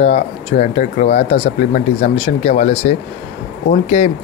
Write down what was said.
जो एंटर करवाया था सप्लीमेंट्री एग्जामिनेशन के हवाले से, उनके।